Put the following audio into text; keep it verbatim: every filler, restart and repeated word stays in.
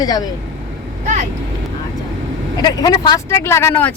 যাবে। তাই? আচ্ছা, এটা এখানে ফাস্ট্যাগ লাগানো আছে।